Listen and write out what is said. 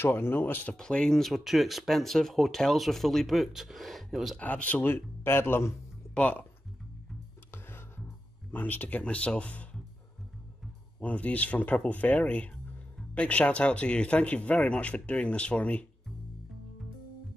Short notice, the planes were too expensive, hotels were fully booked. It was absolute bedlam, but managed to get myself one of these from Purple Fairy. Big shout out to you. Thank you very much for doing this for me.